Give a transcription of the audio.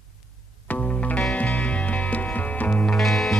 (no speech)